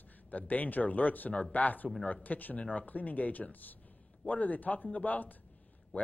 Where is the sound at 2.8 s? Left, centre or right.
Left.